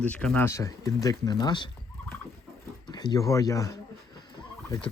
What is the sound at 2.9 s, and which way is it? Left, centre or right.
Speech, centre.